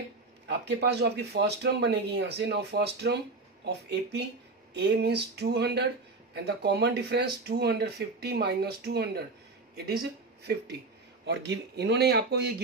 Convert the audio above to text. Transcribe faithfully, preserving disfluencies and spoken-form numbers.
आपके पास जो आपकी फर्स्ट टर्म बनेगी यहाँ से, now first term of A P, A means two hundred and the common difference two hundred fifty minus two hundred, it is fifty. और give इन्होंने आपको ये।